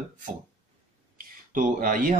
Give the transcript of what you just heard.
4। तो ये।